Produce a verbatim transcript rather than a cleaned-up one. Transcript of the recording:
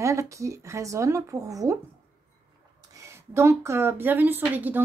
Qui résonnent pour vous. Donc, euh, bienvenue sur les guidances.